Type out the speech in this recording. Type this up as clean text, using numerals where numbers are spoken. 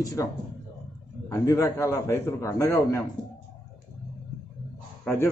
ఇచ్చినాం. అన్ని రకాల రైతులకు అండగా ఉన్నాం. ప్రజలు.